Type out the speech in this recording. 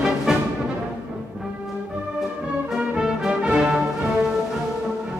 (no speech)